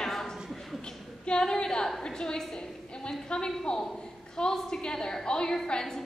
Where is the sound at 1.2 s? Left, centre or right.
Centre.